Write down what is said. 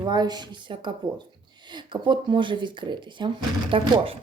Відкриваючийся капот. Капот може відкритися. Також.